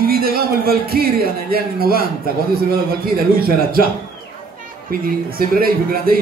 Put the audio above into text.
Dividevamo il Valchiria negli anni 90, quando io sono arrivato al Valchiria lui c'era già, quindi sembrerei più grande.